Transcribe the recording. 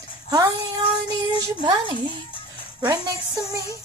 All I need is your body right next to me.